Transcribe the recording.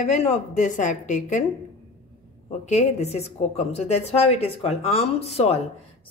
7 of this I have taken. Okay, this is kokum. So that's how it is called, Aamsol.